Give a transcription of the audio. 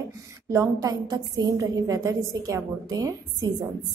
Long time तक same रहे weather, इसे क्या बोलते हैं? सीजन्स।